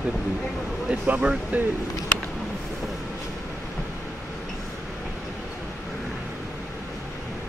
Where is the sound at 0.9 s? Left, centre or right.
Centre.